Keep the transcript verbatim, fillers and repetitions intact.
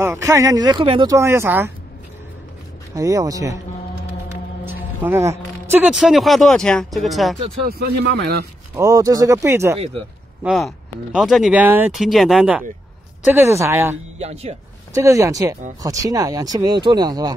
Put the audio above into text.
啊，看一下你这后面都装了些啥？哎呀，我去！我看看这个车你花多少钱？这个车？这车三千八买的。哦，这是个被子。被子。啊，然后这里边挺简单的。对。这个是啥呀？氧气。这个是氧气，好轻啊，氧气没有重量是吧？